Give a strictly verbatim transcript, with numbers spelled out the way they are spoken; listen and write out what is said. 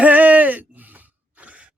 Hey!